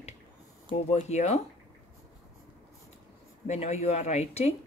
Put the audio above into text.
Over here, whenever you are writing.